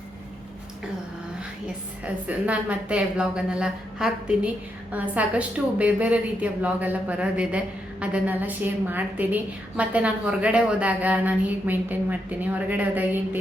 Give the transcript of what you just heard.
S, ನಾನು ಮತ್ತೆ ವ್ಲಾಗನ್ನೆಲ್ಲ ಹಾಕ್ತೀನಿ. ಸಾಕಷ್ಟು ಬೇರೆ ಬೇರೆ ರೀತಿಯ ವ್ಲಾಗೆಲ್ಲ ಬರೋದಿದೆ, ಅದನ್ನೆಲ್ಲ ಶೇರ್ ಮಾಡ್ತೀನಿ. ಮತ್ತು ನಾನು ಹೊರಗಡೆ ಹೋದಾಗ ನಾನು ಹೇಗೆ ಮೇಂಟೈನ್ ಮಾಡ್ತೀನಿ, ಹೊರಗಡೆ ಹೋದಾಗ ಏನು.